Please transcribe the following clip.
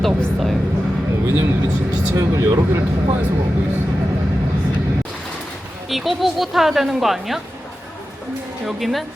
없어요. 왜냐면 우리 지금 기차역을 여러 개를 통과해서 가고 있어. 이거 보고 타야 되는 거 아니야? 여기는?